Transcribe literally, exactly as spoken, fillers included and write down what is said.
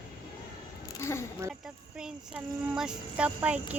आता फ्रेंड्स, आम्ही मस्त पैकी.